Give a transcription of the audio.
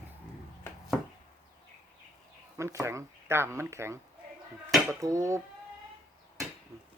มันแข็งด้ามมันแข็ง แล้วก็ทุบ